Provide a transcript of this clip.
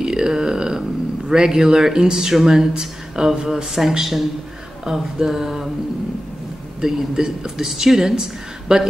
Regular instrument of sanction of the students, but.